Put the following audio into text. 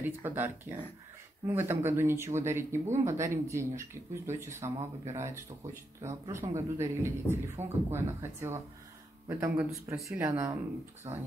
Дарить подарки. Мы в этом году ничего дарить не будем, подарим денежки. Пусть дочь сама выбирает, что хочет. В прошлом году дарили ей телефон, какой она хотела. В этом году спросили, она сказала,